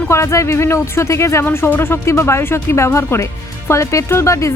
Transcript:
করা যায় বিভিন্ন উৎস থেকে, যেমন সৌরশক্তি বা বায়ুশক্তি ব্যবহার করে। ফলে পেট্রোল বা ডিজেল।